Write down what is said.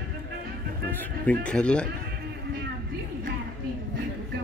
That's a pink Cadillac.